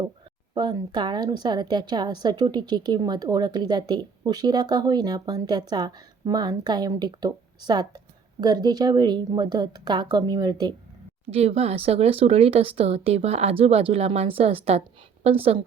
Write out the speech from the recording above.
पण काळानुसार त्याच्या सचोटीची किंमत ओळखली जाते. उशिरा का होईना, पण त्याचा मान कायम टिकतो. 7. गरजेच्या वेळी मदत का कमी मिळते? जेव्हा सगळं सुरळीत असतं तेव्हा आजूबाजूला माणसं असतात. पण संकट.